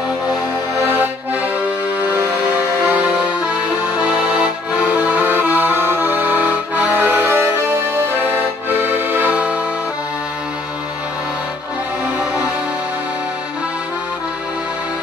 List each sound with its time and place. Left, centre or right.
2.9 s music: centre
3.5 s accordion: centre